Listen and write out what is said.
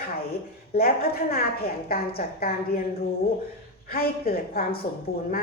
ไขและพัฒนาแผนการจัดการเรียนรู้ให้เกิดความสมบูรณ์มาก